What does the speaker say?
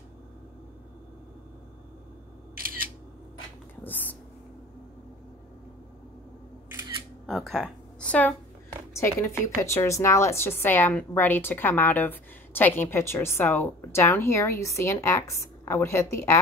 Okay, so taking a few pictures. Now let's just say I'm ready to come out of taking pictures. So down here you see an X. I would hit the